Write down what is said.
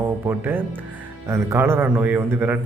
போட்டு அந்த காலரா நோயை வந்து.